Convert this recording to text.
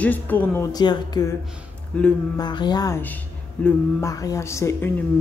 Juste pour nous dire que le mariage, c'est une